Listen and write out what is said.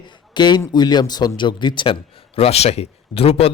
Kane Williamson যোগ দিচ্ছেন রাজশাহী। ধ্রুপদী।